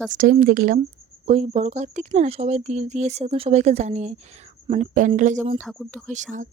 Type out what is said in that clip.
First time দেখলাম। ওই বড় কার্তিক না সবাই দিয়ে দিয়েছে একদম সবাইকে জানিয়ে, মানে প্যান্ডেলে যেমন ঠাকুর হয় শাঁখ।